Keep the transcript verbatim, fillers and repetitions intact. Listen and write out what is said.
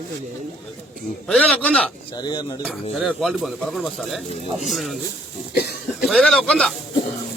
పదివేల ఒక్కందా? సరే, క్వాలిటీ బాగుంది. పదకొండు బస్తాలే ఉంది. పదివేల ఒక్కందా?